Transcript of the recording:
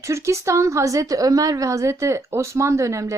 Türkistan Hazreti Ömer ve Hazreti Osman dönemlerinde.